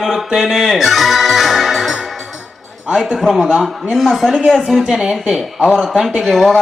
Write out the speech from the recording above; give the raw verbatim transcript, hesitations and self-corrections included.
ಇರುತ್ತೇನೆ. ಆಯ್ತು ಪ್ರಮೋದ, ನಿನ್ನ ಸಲಿಗೆಯ ಸೂಚನೆಯಂತೆ ಅವರ ತಂಟೆಗೆ ಹೋಗ.